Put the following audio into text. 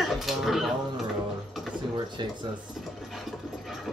Keep on following the road. Let's see where it takes us.